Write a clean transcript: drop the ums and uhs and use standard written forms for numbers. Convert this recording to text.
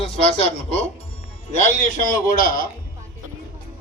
రాశారనుకో, వాల్యుయేషన్లో కూడా.